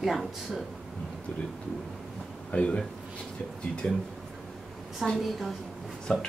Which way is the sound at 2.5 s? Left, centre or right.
Left.